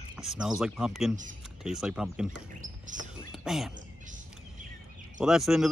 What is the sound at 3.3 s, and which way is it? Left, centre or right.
Speech, centre.